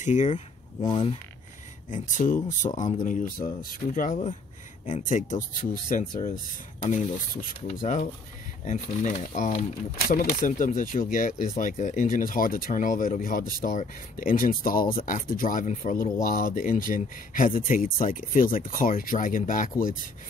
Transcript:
Here, 1 and 2. So I'm gonna use a screwdriver and take those two sensors, I mean those two screws out. And from there, some of the symptoms that you'll get is like the engine is hard to turn over, it'll be hard to start, the engine stalls after driving for a little while, the engine hesitates, like it feels like the car is dragging backwards.